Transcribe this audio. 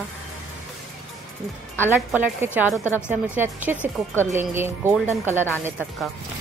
A lot पलट के चारों तरफ से हम इसे अच्छे से कुक कर लेंगे गोल्डन कलर आने तक का।